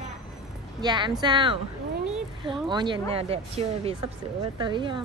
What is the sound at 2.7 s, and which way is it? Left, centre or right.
Speech, centre.